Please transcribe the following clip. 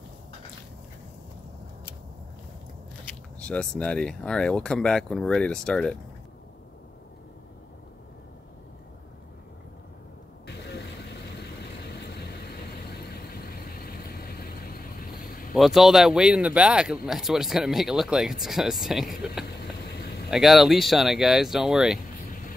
Just nutty. All right, we'll come back when we're ready to start it. Well, it's all that weight in the back. That's what it's going to make it look like it's going to sink. I got a leash on it, guys. Don't worry.